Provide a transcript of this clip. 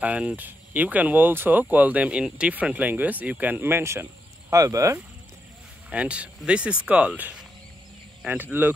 And you can also call them in different language, you can mention. However, and this is called, and look.